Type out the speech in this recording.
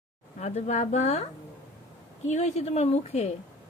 আদু বাবা, কি হয়েছে তোমার মুখে?